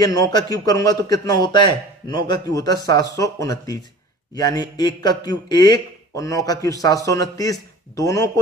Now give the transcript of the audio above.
ये 9 का क्यूब करूंगा तो कितना होता है, 9 का क्यूब होता है 729, यानी 1 का क्यूब 1 और 9 का क्यूब 729, दोनों को।